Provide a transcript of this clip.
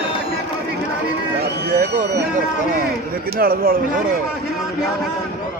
लेकिन।